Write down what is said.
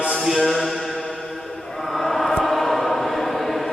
Pańskie.